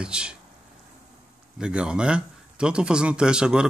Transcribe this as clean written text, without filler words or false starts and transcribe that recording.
Legal, né? Então eu estou fazendo um teste agora.